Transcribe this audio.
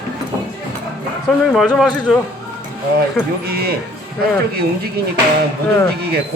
선생님 말 좀 하시죠. 아, 여기 한쪽이 움직이니까 못 움직이게.